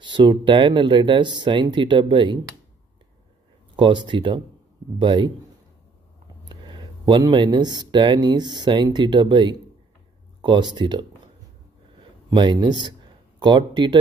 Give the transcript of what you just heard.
So tan I'll write as sin theta by cos theta by 1 minus tan is sin theta by cos theta minus cot theta.